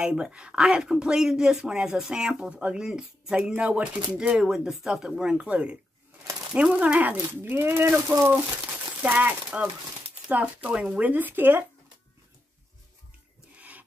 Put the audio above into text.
But I have completed this one as a sample of you, so you know what you can do with the stuff that were included. Then we're going to have this beautiful stack of stuff going with this kit.